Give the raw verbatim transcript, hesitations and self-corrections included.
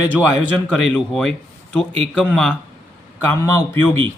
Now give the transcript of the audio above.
જો આયોજન કરેલું હોય તો એકમમાં કામમાં ઉપયોગી.